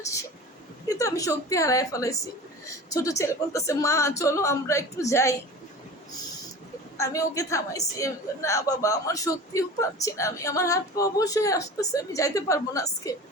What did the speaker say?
কিন্তু আমি শক্তি হারায় ফেলেছি। ছোট ছেলে বলতেছে, মা চলো আমরা একটু যাই। আমি ওকে থামাইছি, না বাবা আমার শক্তিও পাচ্ছি না, আমি আমার হাত পা অবশ হয়ে আসতেছে, আমি যাইতে পারবো না আজকে।